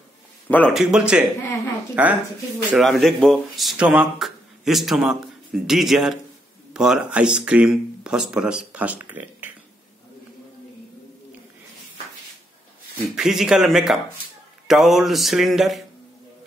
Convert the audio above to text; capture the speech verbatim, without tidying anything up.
বলো, ঠিক বলছে? হ্যাঁ হ্যাঁ, ঠিক হ্যাঁ, বলছে, ঠিক বলছে। চলো আমি দেখবো। Stomach, stomach desire for ice cream, phosphorus first grade. Physical makeup, tall, slender.